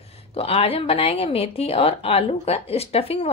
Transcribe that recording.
तो आज हम बनाएंगे मेथी और आलू का स्टफिंग।